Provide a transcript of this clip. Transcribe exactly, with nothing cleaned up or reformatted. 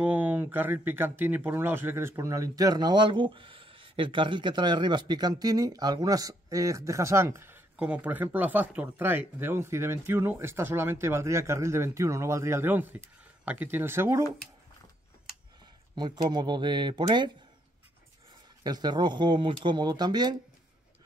Con carril Picatinny por un lado, si le queréis poner una linterna o algo. El carril que trae arriba es Picatinny. Algunas eh, de Hatsan, como por ejemplo la Factor, trae de once y de veintiuno. Esta solamente valdría carril de veintiuno, no valdría el de once. Aquí tiene el seguro, muy cómodo de poner. El cerrojo muy cómodo también.